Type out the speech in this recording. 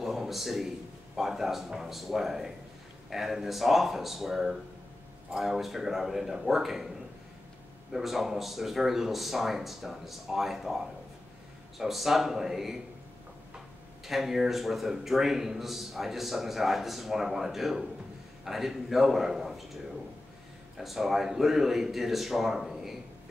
Oklahoma City, 5,000 miles away, and in this office where I always figured I would end up working, there was very little science done as I thought of. So suddenly, 10 years worth of dreams, I just suddenly said, this is what I want to do. And I didn't know what I wanted to do. And so I literally did astronomy.